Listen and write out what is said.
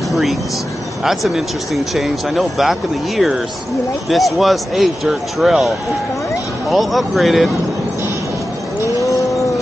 That's an interesting change. I know back in the years, this was a dirt trail. All upgraded.